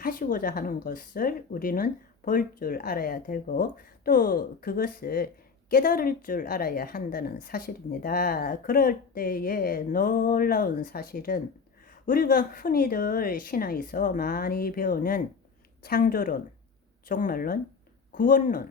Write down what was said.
하시고자 하는 것을 우리는 볼 줄 알아야 되고 또 그것을 깨달을 줄 알아야 한다는 사실입니다. 그럴 때에 놀라운 사실은 우리가 흔히들 신앙에서 많이 배우는 창조론, 종말론, 구원론.